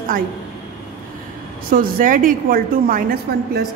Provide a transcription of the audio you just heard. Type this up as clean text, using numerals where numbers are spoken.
I. So z equal to minus 1 plus.